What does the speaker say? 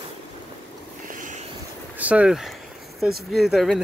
So, those of you that are in the